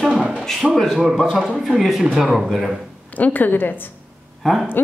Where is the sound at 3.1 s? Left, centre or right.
Left.